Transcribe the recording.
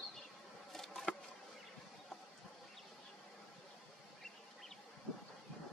(no speech)